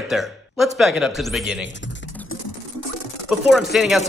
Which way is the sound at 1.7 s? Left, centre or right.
Left.